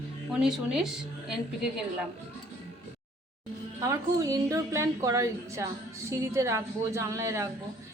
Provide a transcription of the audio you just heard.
19 19 NPK কিনলাম। আমার খুব ইনডোর প্ল্যান্ট করার ইচ্ছা, সিঁড়িতে রাখবো, জানলায় রাখবো।